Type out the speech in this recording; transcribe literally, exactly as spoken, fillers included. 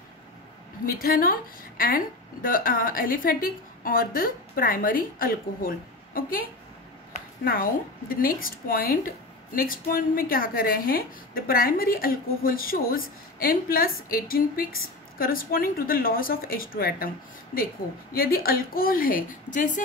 Methanol and the aliphatic और the primary alcohol. Okay, now the next point next point में क्या कर रहे हैं, the primary alcohol shows M plus eighteen peaks corresponding to the loss of H two atom. देखो यदि alcohol है, जैसे।